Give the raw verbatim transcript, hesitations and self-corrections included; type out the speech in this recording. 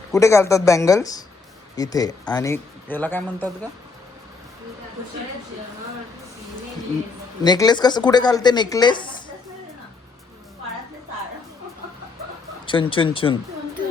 कुठे घालतात बँगल्स? इथे. आणि याला काय म्हणतात का? नेकलेस कसं कुठे घालते नेकलेस? चुन चुन चुन.